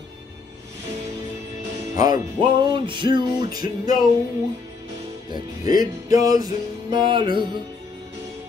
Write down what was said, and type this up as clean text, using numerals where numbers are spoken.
I want you to know that it doesn't matter.